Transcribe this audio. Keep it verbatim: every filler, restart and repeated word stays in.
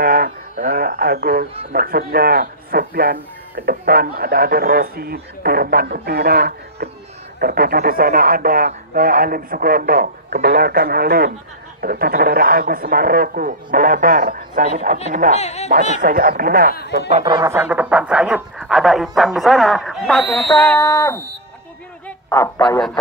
Uh, Agus, maksudnya Sufyan. Ke depan ada Ade Rossi, Firman Utina, tertuju di sana ada uh, Alim Sugondo, ke belakang Halim, tertuju pada Agus Maroko, melebar Sayyid Abdillah, masih Sayyid Abdillah, umpan terobosan ke depan Sayyid, ada Icang di sana, masih Icang. Apa yang